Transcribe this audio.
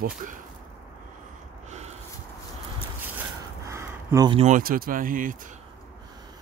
Love 857.